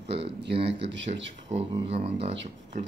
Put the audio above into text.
Genellikle dışarı çıkık olduğu zaman daha çok kıkırdak.